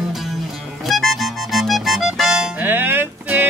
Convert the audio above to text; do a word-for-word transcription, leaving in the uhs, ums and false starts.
Eh sì.